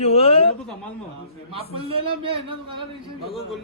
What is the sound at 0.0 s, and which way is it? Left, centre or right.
Speech, centre.